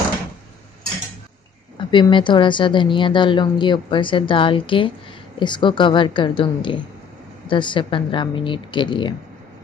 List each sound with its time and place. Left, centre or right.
1.8 s a woman's voice: centre